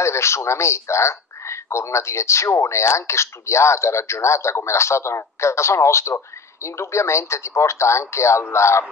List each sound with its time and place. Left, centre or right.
0.0 s speech: left